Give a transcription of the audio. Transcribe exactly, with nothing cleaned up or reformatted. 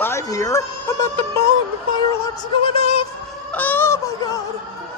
Live here. I'm at the mall and the fire alarm's going off. Oh my God.